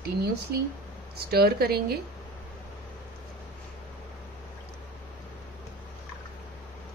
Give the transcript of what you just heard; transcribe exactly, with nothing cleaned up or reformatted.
Continuously stir करेंगे।